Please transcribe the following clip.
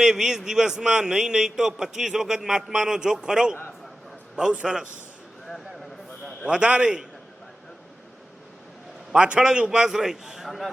20 દિવસમાં નહીં નહીં તો 25 વખત મહાત્માનો જોગ ખરો? બહુ સરસ. વધારે પાછળ જ ઉપાસ રહીશ.